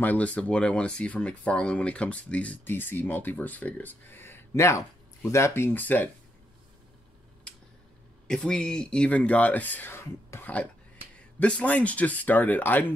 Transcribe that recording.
My list of what I want to see from McFarlane when it comes to these DC Multiverse figures. Now, with that being said, if we even got this line's just started. I'm